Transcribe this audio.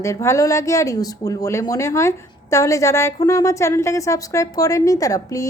ভালো লাগে are useful বলে মনে হয়, তাহলে যারা এখনও আমার চ্যানেলটাকে সাবস্ক্রাইব করেননি তারা প্লিজ।